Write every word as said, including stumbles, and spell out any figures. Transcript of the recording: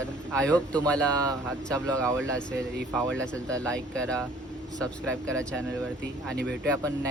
I hope तुम्हाला आजचा blog आवडला असेल. इफ आवडला असेल तर लाईक करा, सबस्क्राईब करा चॅनलवरती आणि भेटूया आपण.